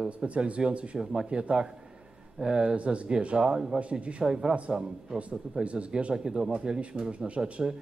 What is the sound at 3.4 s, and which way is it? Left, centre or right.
Speech, right.